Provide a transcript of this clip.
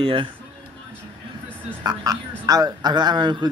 I